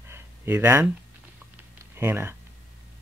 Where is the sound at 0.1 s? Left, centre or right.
Right.